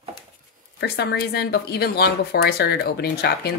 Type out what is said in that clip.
For some reason, but even long before I started opening Shopkins,